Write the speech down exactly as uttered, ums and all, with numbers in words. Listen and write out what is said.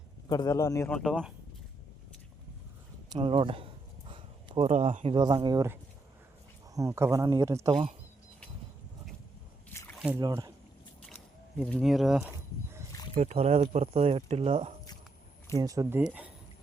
ಈ ಕಡೆದೆಲ್ಲ ನೀರು ಹೊಂಟವ. ಅಲ್ಲಿ ನೋಡಿರಿ, ಪೂರಾ ಇದು ಆದಂಗೆ ಇವ್ರಿ. ಹ್ಞೂ, ಕಬನ ನೀರು ನಿಂತವ. ಇಲ್ಲಿ ನೋಡ್ರಿ, ಇದು ನೀರು ಎಷ್ಟು ಹೊಲ ಅದಕ್ಕೆ ಬರ್ತದೆ, ಎಟ್ಟಿಲ್ಲ, ಏನು ಸುದ್ದಿ.